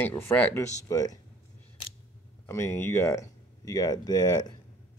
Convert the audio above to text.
Refractors, but I mean, you got that.